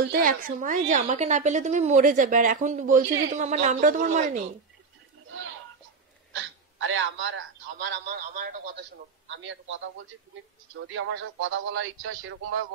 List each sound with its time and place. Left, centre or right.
0.1 s a woman's voice: right
6.3 s speech: right
9.3 s speech: right
10.9 s speech: right